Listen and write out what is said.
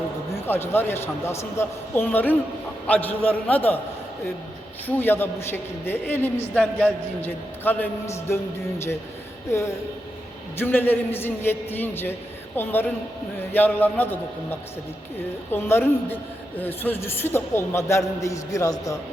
Oldu, büyük acılar yaşandı. Aslında onların acılarına da şu ya da bu şekilde elimizden geldiğince, kalemimiz döndüğünce, cümlelerimizin yettiğince onların yaralarına da dokunmak istedik. Onların sözcüsü de olma derdindeyiz biraz da.